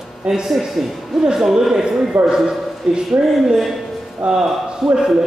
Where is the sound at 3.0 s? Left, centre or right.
Centre.